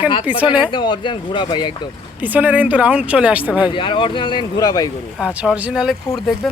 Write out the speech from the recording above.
পিছনে একদম অরিজিনাল ঘোড়া ভাই, একদম পিছনের কিন্তু রাউন্ড চলে আসছে ভাই। আর অরিজিনাল দেখেন ঘোড়া ভাই গরু। আচ্ছা, অরিজিনালে খুর দেখবেন।